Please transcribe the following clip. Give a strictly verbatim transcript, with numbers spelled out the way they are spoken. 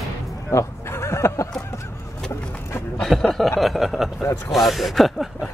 Oh. That's classic.